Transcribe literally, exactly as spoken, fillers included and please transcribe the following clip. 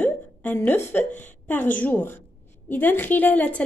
Un œuf par jour. إذا خلال.